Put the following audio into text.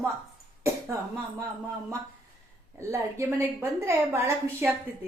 ಅಮ್ಮ ಅಮ್ಮ ಅಮ್ಮ ಅಮ್ಮ ಅಮ್ಮ ಎಲ್ಲ ಅಡುಗೆ ಮನೆಗೆ ಬಂದರೆ ಭಾಳ ಖುಷಿ ಆಗ್ತೈತಿ.